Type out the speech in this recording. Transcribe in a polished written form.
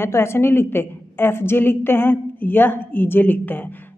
तो ऐसे नहीं लिखते, FJ लिखते हैं या EJ लिखते हैं।